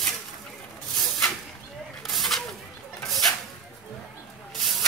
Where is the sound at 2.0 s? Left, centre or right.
Centre.